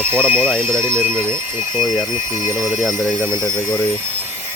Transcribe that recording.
போடும் போது 50 அடியில் இருந்தது. இப்போது 270 அடி அந்த ரேஞ்ச் தான் மெயின்டைன் இருக்குது. ஒரு